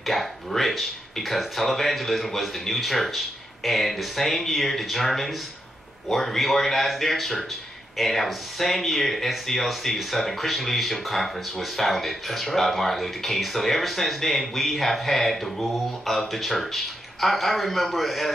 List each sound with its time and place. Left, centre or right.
0.0 s speech: centre